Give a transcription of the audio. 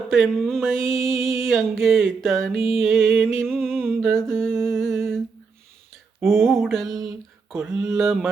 பெண்மை அங்கே தனியே நின்றது. ஊடல் கொல்ல.